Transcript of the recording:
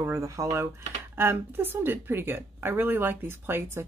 Over the hollow. This one did pretty good. I really like these plates. I